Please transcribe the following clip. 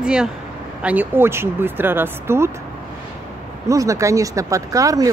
Они очень быстро растут. Нужно, конечно, подкармливать.